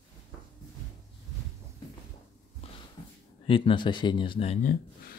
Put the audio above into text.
Вид на соседнее здание.